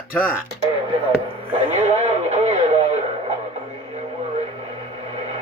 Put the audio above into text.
Tight. And you're loud and clear, though.